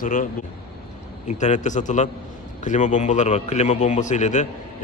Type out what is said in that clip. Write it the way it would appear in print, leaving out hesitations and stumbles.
Sonra bu internette satılan klima bombaları var. Klima bombası ile de.